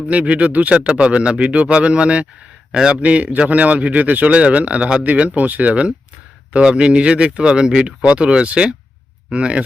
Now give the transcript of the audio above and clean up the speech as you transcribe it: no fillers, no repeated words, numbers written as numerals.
আপনি ভিডিও দু চারটা পাবেন না, ভিডিও পাবেন মানে আপনি যখনই আমার ভিডিওতে চলে যাবেন আর হাত দিবেন পৌঁছে যাবেন, তো আপনি নিজে দেখতে পাবেন ভিডিও কত রয়েছে।